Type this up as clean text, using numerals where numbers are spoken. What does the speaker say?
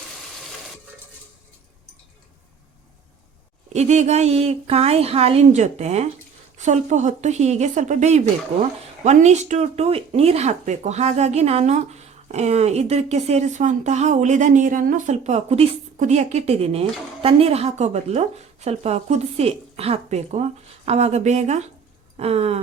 ಇದೀಗ ಈ ಕಾಯಿ ಹಾಲಿನ ಜೊತೆ ಸ್ವಲ್ಪ ಹೊತ್ತು ಹೀಗೆ ಸ್ವಲ್ಪ ಬೇಯಬೇಕು. 1:2 ನೀರು ಹಾಕಬೇಕು. ಹಾಗಾಗಿ ನಾನು ಇದಕ್ಕೆ ಸೇರಿಸುವಂತಹ ಉಳಿದ ನೀರನ್ನು ಸ್ವಲ್ಪ ಕುದಿಯಕ್ಕಿಟ್ಟಿದ್ದೀನಿ. ತಣ್ಣೀರು ಹಾಕೋ ಬದಲು ಸ್ವಲ್ಪ ಕುದಿಸಿ ಹಾಕಬೇಕು. ಆವಾಗ ಬೇಗ.